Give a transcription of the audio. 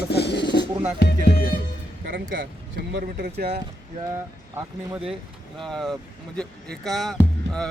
साठी पूर्ण आखणी केलेली आहे. कारण का 100 मीटरच्या या आखणीमध्ये म्हणजे एका